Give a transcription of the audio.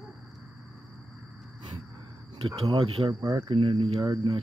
The dogs are barking in the yard.